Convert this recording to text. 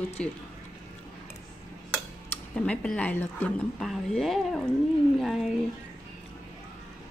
จืด แต่ไม่เป็นไรเราเตรียมน้ำปลาไว้แล้วนี่ไง